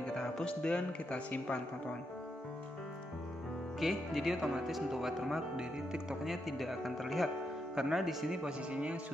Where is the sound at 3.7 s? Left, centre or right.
Centre.